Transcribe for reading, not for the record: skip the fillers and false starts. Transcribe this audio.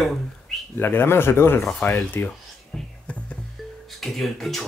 La que da menos el pego es el Rafael, tío. Es que, tío, el pecho.